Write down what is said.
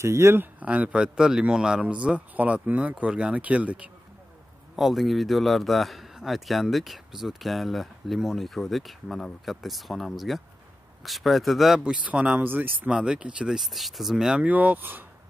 Yil ayni paytda limonlarimizni holatini ko'rgani keldik. Oldingi videolarda aytgandik, biz o'tgan yili limon ekuvdik mana bu katta issiqxonamizga. Qish paytida bu issiqxonamizni isitmadik, ichida isitish tizimi ham yo'q.